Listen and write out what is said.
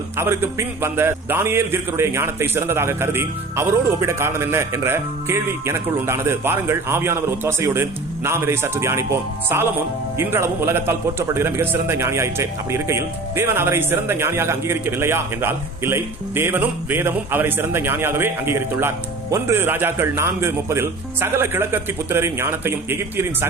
அவருக்கு பின் வந்த தானியேல் தீர்க்கருடைய ஞானத்தை சிறந்ததாக கருதி அவரோடு ஒப்பிட காரணம் என்ன என்ற கேள்வி எனக்குள் உண்டானது. வாருங்கள், ஆவியானவர் ஒத்தாசையோடு நாம் இதை சற்று தியானிப்போம். சாலமோன் இன்றளவும் உலகத்தால் போற்றப்படுகிற மிக சிறந்த ஞானியாயிற்றே. அப்படி இருக்கையில் தேவன் அவரை சிறந்த ஞானியாக அங்கீகரிக்கவில்லையா என்றால் இல்லை. தேவனும் வேதமும் அவரை சிறந்த ஞானியாகவே அங்கீகரித்துள்ளார். 1 ராஜாக்கள் 4:30 சகல கிழக்கத்தி புத்திரரின் ஞானத்தையும் எகிப்தியரின்